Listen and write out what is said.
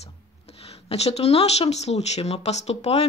Значит, в нашем случае мы поступаем.